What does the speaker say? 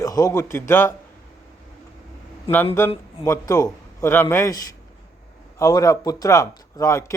ಹೋಗುತ್ತಿದ್ದ ನಂದನ್ ಮತ್ತು ರಮೇಶ್ ಅವರ ಪುತ್ರ.